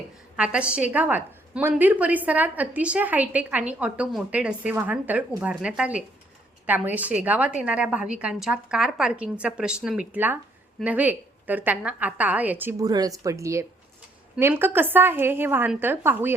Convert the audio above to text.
आता शेगावात मंदिर परिसरात अतिशय हायटेक आणि ऑटोमोटेड असे वाहनतळ उभारण्यात आले. त्यामुळे शेगावात येणाऱ्या भाविकांच्या कार पार्किंगचा प्रश्न मिटला नव्हे, तर त्यांना आता याची भुरळच पडली आहे. नेमकं कसं आहे हे वाहनतळ पाहूया.